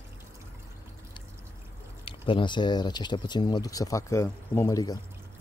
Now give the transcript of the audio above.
Până se răcește puțin, mă duc să fac o mămăligă.